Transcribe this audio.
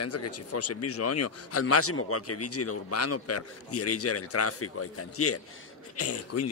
Senza che ci fosse bisogno, al massimo qualche vigile urbano per dirigere il traffico ai cantieri. E quindi.